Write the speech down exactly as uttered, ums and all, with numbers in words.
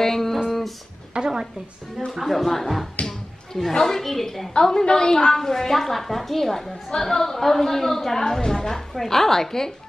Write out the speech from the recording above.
Things. I don't like this. No, you don't like that. No. Do you know? Only eat it then. Only Millie and Dad like that. Do you like this? Only you and Dad and Millie like that. Three. I like it.